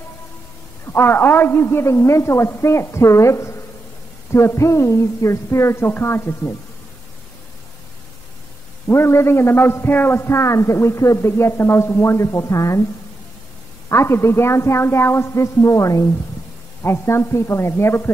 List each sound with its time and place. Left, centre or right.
0.9 s a man's voice: left
8.8 s a man's voice: left
13.8 s a man's voice: left